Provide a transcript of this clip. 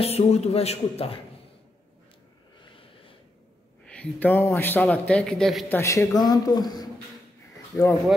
Surdo vai escutar. Então a Instalatec deve estar chegando. Eu agora